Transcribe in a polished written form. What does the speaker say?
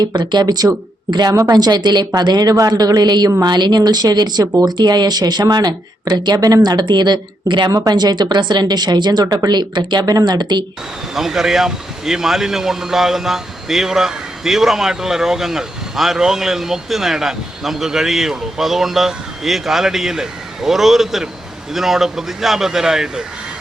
പ്രഖ്യാപിച്ചു. ഗ്രാമപഞ്ചായത്തിലെ 17 വാർഡുകളിലെയും മാലിന്യങ്ങൾ ശേഖരിച്ച് പൂർത്തിയായ ശേഷമാണ് പ്രഖ്യാപനം നടത്തിയത്. ഗ്രാമപഞ്ചായത്ത് പ്രസിഡന്റ് ഷൈജൻ തോട്ടപ്പള്ളി പ്രഖ്യാപനം നടത്തി. നമുക്കറിയാം, ഈ മാലിന്യം കൊണ്ടുണ്ടാകുന്ന തീവ്രമായിട്ടുള്ള രോഗങ്ങൾ, ആ രോഗങ്ങളിൽ മുക്തി നേടാൻ നമുക്ക് കഴിയുകയുള്ളൂ. അപ്പോൾ അതുകൊണ്ട് ഈ കാലടിയിൽ ഓരോരുത്തരും ഇതിനോട് പ്രതിജ്ഞാബദ്ധരായിട്ട്.